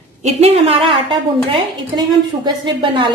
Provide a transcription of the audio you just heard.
इतने हमारा आटा भुन रहा है, इतने हम शुगर सिरप बना।